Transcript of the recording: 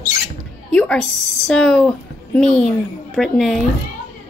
You are so mean, Brittany.